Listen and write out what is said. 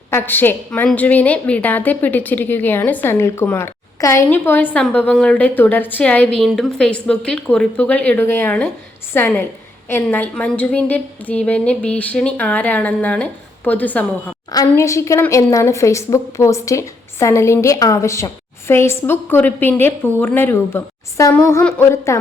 പക്ഷേ മഞ്ജുവിനെ വിടാതെ പിടിച്ചിരിക്കുകയാണ് സനൽകുമാർ. കഴിഞ്ഞുപോയ സംഭവങ്ങളുടെ തുടർച്ചയായി വീണ്ടും ഫേസ്ബുക്കിൽ കുറിപ്പുകൾ ഇടുകയാണ് സനൽ. എന്നാൽ മഞ്ജുവിന്റെ ജീവന് ഭീഷണി ആരാണെന്നാണ് പൊതുസമൂഹം അന്വേഷിക്കണം എന്നാണ് ഫേസ്ബുക്ക് പോസ്റ്റിൽ സനലിന്റെ ആവശ്യം. ഫേസ്ബുക്ക് കുറിപ്പിന്റെ പൂർണ്ണരൂപം. സമൂഹം ഒരു.